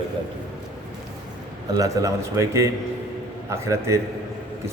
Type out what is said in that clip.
আল্লাহ তাআলা আমাদের সবাইকে আখিরাতের।